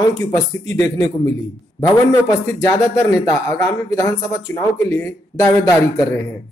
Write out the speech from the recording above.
की उपस्थिति देखने को मिली। भवन में उपस्थित ज्यादातर नेता आगामी विधानसभा चुनाव के लिए दावेदारी कर रहे हैं।